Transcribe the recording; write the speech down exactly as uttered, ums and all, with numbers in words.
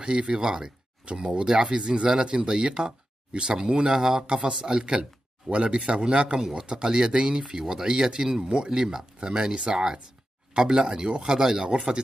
في ظهره، ثم وضع في زنزانة ضيقة يسمونها قفص الكلب، ولبث هناك موثق اليدين في وضعية مؤلمة ثمان ساعات قبل أن يؤخذ إلى غرفة.